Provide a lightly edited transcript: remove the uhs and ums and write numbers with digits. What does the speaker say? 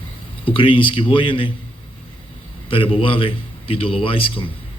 Українські воїни перебували під Іловайськом.